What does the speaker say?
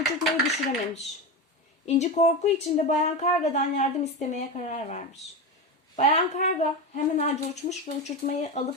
Uçurtmayı düşürememiş. İnci korku içinde Bayan Karga'dan yardım istemeye karar vermiş. Bayan Karga hemen ağaca uçmuş ve uçurtmayı alıp